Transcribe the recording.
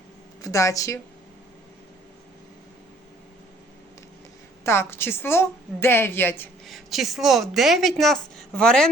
Вдачі! Так, число 9. Число 9 у нас вареник.